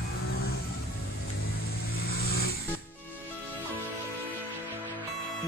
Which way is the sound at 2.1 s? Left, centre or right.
Left.